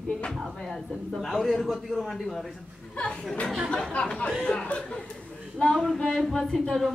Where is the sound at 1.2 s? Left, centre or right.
Centre.